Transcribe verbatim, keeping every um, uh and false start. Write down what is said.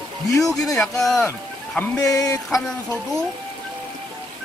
미유기는 약간 담백하면서도.